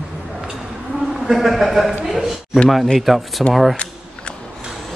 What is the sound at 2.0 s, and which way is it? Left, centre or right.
Speech, centre.